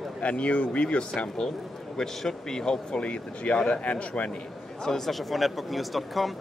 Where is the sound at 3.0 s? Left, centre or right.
Left.